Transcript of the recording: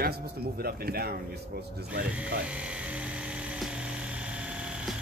You're not supposed to move it up and down. You're supposed to just let it cut.